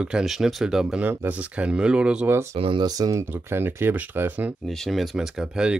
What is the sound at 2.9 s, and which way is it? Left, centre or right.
Speech, right.